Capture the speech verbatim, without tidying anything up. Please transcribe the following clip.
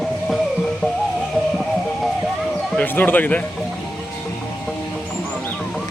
ಎಷ್ಟು ದೊಡ್ಡದಾಗಿದೆ.